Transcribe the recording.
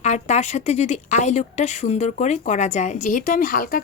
আর তার সাথে যদি আই লুকটা সুন্দর করে করা যায়। যেহেতু আমি হালকা